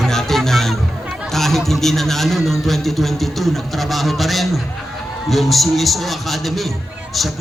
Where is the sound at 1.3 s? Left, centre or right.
Centre.